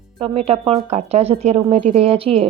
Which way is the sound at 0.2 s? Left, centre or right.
Right.